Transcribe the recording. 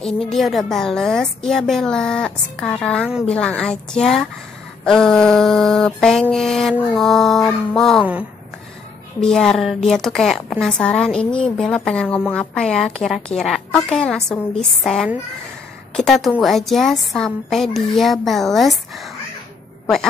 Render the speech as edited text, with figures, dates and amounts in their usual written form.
Ini dia udah bales, iya Bella, sekarang bilang aja pengen ngomong, biar dia tuh kayak penasaran ini Bella pengen ngomong apa ya kira-kira. Oke, langsung di send. Kita tunggu aja sampai dia bales WA.